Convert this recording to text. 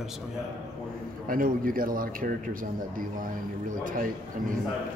So yeah. I know you got a lot of characters on that D line. You're really tight. I mean,